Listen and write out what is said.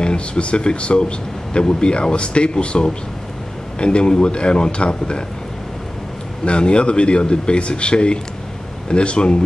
Specific soaps that would be our staple soaps, and then we would add on top of that. Now in the other video I did basic shea, and this one.